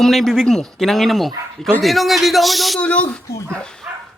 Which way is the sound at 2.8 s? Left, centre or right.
Left.